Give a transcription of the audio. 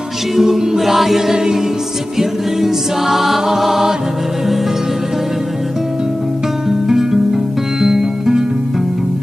Și umbra ei se pierde în zare.